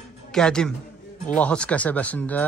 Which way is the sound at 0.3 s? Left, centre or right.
Centre.